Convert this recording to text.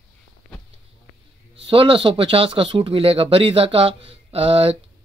1650 का सूट मिलेगा बरीज़ा का।